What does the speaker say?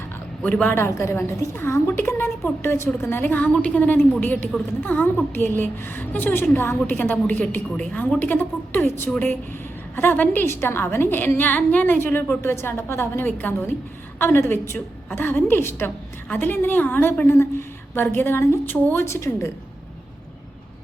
ഒരുപാട് ആൾക്കാർ പറഞ്ഞത്, ഈ ആൺകുട്ടിക്ക് എന്തിനാ നീ പൊട്ട് വെച്ച് കൊടുക്കുന്നത്, അല്ലെങ്കിൽ ആൺകുട്ടിക്ക് എന്തിനാ നീ മുടി കെട്ടി കൊടുക്കുന്നത്, ആൺകുട്ടിയല്ലേ? ഞാൻ ചോദിച്ചിട്ടുണ്ട്, ആൺകുട്ടിക്ക് എന്താ മുടി കെട്ടിക്കൂടെ, ആൺകുട്ടിക്ക് എന്താ പൊട്ട് വെച്ചൂടെ? അത് അവന്റെ ഇഷ്ടം. അവന് ഞാൻ നെഞ്ചിലൊരു പൊട്ട് വെച്ചാണ്ടപ്പോൾ അത് അവന് വെക്കാൻ തോന്നി, അവനത് വെച്ചു, അത് അവന്റെ ഇഷ്ടം. അതിലെന്തിനാ ആണ് പെണ്ണെന്ന് വർഗീയത കാണാൻ ഞാൻ ചോദിച്ചിട്ടുണ്ട്.